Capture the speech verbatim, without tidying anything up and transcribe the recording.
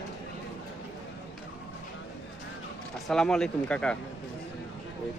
আসসালামু আলাইকুম কাকা। এই।